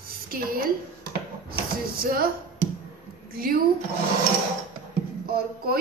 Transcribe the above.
Scale, scissor, glue और कोई।